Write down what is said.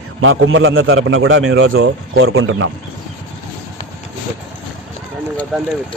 మా కుమ్మరులందరి తరపున కూడా మేము ఈరోజు కోరుకుంటున్నాం.